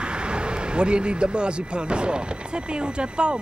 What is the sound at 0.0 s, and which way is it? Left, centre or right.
Speech, right.